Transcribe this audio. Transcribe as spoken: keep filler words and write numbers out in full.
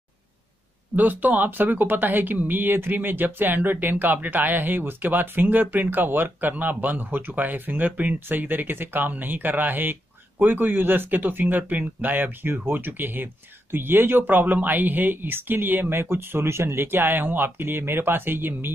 दोस्तों आप सभी को पता है कि मी ए थ्री में जब से एंड्रॉयड टेन का अपडेट आया है उसके बाद फिंगरप्रिंट का वर्क करना बंद हो चुका है। फिंगरप्रिंट सही तरीके से काम नहीं कर रहा है, कोई कोई यूजर्स के तो फिंगरप्रिंट गायब ही हो चुके हैं। तो ये जो प्रॉब्लम आई है इसके लिए मैं कुछ सॉल्यूशन लेके आया हूं आपके लिए। मेरे पास है ये मी।